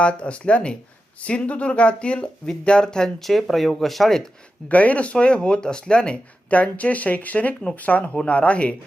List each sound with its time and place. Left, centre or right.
0.0 s speech: left
3.2 s speech: centre
4.7 s speech: left
6.5 s speech: left